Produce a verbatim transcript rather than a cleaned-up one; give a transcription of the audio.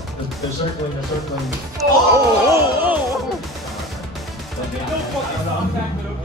They're, they're circling, they're circling. Oh, oh, oh, oh. But yeah, I don't know.